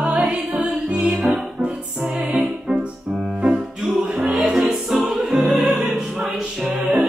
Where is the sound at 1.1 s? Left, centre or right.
Centre.